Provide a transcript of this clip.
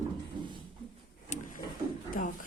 Так.